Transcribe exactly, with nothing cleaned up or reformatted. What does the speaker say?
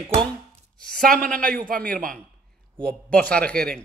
Kon samen nanga yu famiri man. We bosi a regering.